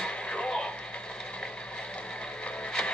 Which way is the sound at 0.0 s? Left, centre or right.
Left.